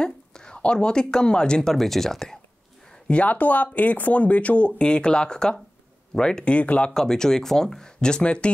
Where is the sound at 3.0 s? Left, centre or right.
Left.